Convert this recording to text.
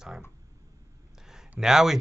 Time. Now we